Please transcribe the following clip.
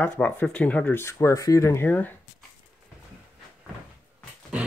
About 1,500 square feet in here.